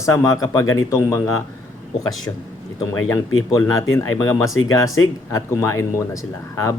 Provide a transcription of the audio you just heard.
Kasama kapag ganitong mga okasyon. Itong mga young people natin ay mga masigasig at kumain muna sila.